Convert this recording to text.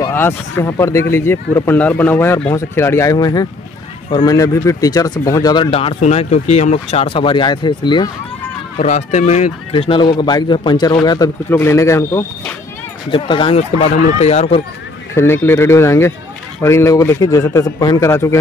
तो आज यहाँ पर देख लीजिए पूरा पंडाल बना हुआ है और बहुत से खिलाड़ी आए हुए हैं। और मैंने अभी भी टीचर से बहुत ज़्यादा डांट सुना है क्योंकि हम लोग 4 सवारी आए थे इसलिए। और रास्ते में कृष्णा लोगों का बाइक जो है पंचर हो गया, तभी कुछ लोग लेने गए उनको। जब तक आएंगे उसके बाद हम लोग तैयार होकर खेलने के लिए रेडी हो जाएंगे। और इन लोगों को देखिए जैसे तैसे पहन कर आ चुके हैं।